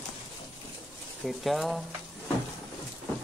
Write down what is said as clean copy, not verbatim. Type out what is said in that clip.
Beda.